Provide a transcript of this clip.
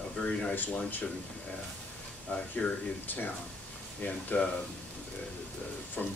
A very nice luncheon here in town. And from